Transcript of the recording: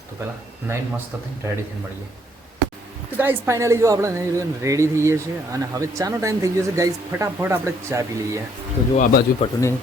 તો પહેલાં નાઈન મસ્ત થઈને રેડી થઈને મળીએ. તો ગાઈઝ, ફાઇનલી જો આપણે નહીં રેડી થઈ ગયા છે અને હવે ચાનો ટાઈમ થઈ ગયો છે. ગાઈઝ, ફટાફટ આપણે ચા પી લઈએ. તો જો આ બાજુ પટુને.